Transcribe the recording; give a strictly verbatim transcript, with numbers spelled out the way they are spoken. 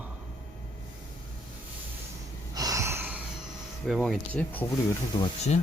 하... 왜 망했지? 버블이 왜 이렇게 들어갔지?